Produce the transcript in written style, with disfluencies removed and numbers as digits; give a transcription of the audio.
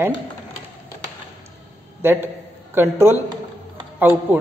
And that control output.